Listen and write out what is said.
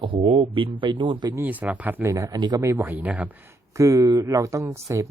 โอ้โห บินไปนู่นไปนี่สารพัดเลยนะ อันนี้ก็ไม่ไหวนะครับ คือเราต้อง save.